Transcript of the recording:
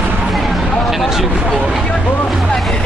And the Duke of York.